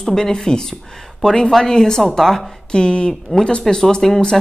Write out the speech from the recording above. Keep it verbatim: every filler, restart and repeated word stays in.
Custo-benefício. Porém, vale ressaltar que muitas pessoas têm um certo